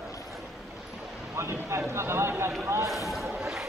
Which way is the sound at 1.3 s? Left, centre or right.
Right.